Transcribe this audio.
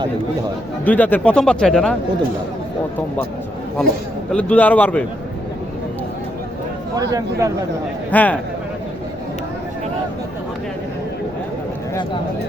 দুই দাঁতের প্রথম বাচ্চা এটা না? প্রথম বাচ্চা, ভালো। তাহলে দুধ আরো বাড়বে। হ্যাঁ।